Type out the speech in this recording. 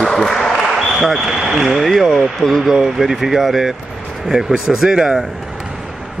Ma io ho potuto verificare questa sera.